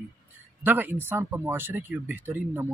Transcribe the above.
دغه انسان په معاشره کې یو بهترین نمونه.